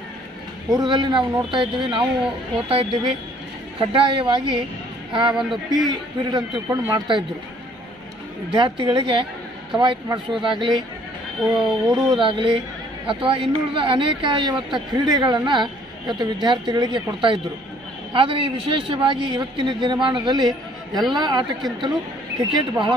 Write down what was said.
ಪೂರ್ವದಲ್ಲಿ ನಾವು ನೋಡ್ತಾ ಇದ್ದೀವಿ, ನಾವು ಓದ್ತಾ ಇದ್ದೀವಿ, ಕಡ್ಡಾಯವಾಗಿ ಆ ಒಂದು ಪೀರಿಯಡ್ ಅಂತ ತಿಳ್ಕೊಂಡು ಮಾಡ್ತಾಯಿದ್ರು. ವಿದ್ಯಾರ್ಥಿಗಳಿಗೆ ಕವಾಯತು ಮಾಡಿಸುವುದಾಗಲಿ, ಓಡುವುದಾಗಲಿ ಅಥವಾ ಇನ್ನುಳಿದ ಅನೇಕ ಇವತ್ತು ಕ್ರೀಡೆಗಳನ್ನು ಇವತ್ತು ವಿದ್ಯಾರ್ಥಿಗಳಿಗೆ ಕೊಡ್ತಾಯಿದ್ರು. ಆದರೆ ವಿಶೇಷವಾಗಿ ಇವತ್ತಿನ ದಿನಮಾನದಲ್ಲಿ ಎಲ್ಲ ಆಟಕ್ಕಿಂತಲೂ ಕ್ರಿಕೆಟ್ ಬಹಳ.